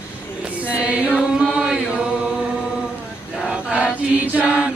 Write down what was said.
Iseyo moyo, dakati.